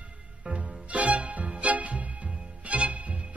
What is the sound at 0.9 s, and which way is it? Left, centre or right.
Music, right.